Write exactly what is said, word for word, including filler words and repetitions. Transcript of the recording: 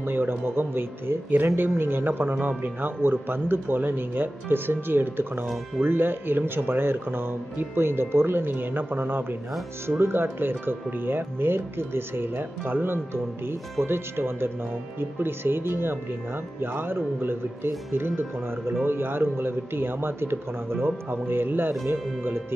பொம்மையோட முகம் வைத்து இரண்டையும் நீங்கள் என்ன பண்ணணும் அப்படின்னா ஒரு பந்து போல நீங்கள் பிசைஞ்சு எடுத்துக்கணும். உள்ள எலுமிச்சம்பழம் இருக்கணும். இப்போ இந்த பொருளை நீங்கள் என்ன பண்ணணும் அப்படின்னா சுடுகாட்டில் இருக்கக்கூடிய மேற்கு திசையில பள்ளம் தோண்டி புதைச்சிட்டு வந்துடணும். இப்படி செய்தீங்க அப்படின்னா யார் உங்களை விட்டு பிரிந்து போனார்களோ, யார் உங்களை விட்டு ஏமாத்திட்டு போனாங்களோ அவங்க எல்லாருமே உங்களை